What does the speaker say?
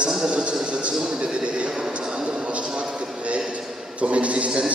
Sozialisation in der DDR war unter anderem auch stark geprägt vom Existenz.